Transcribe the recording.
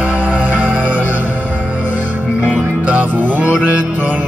Mutta vuodet on.